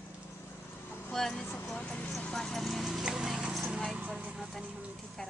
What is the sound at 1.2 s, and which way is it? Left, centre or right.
Speech, centre.